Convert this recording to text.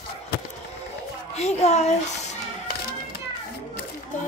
Hey guys.